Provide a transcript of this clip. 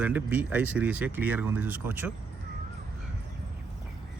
అండి. బిఐ సిరీసే క్లియర్గా ఉంది, చూసుకోవచ్చు.